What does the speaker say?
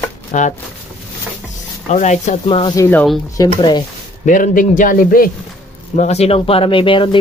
At alright, at mga kasilong, siyempre, meron ding Jollibee. Mga kasilong, para may meron din.